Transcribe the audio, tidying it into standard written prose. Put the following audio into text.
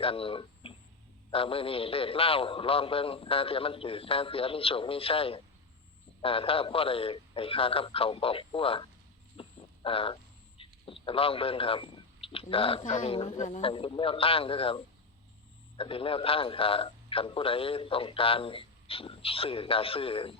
อันมื้อนี้เลขลาวลองเบิ่ง หาเทื่อมันถืก หาเทื่อมีโชคมีชัย ถ้าพอได้ให้ค่ากับข้าวครอบครัว ก็ลองเบิ่งครับ เป็นแนวทางเนาะค่ะเนาะ ให้เป็นแนวทางเด้อครับ ให้เป็นแนวทาง กะคันผู้ใดต้องการซื้อก็ซื้อ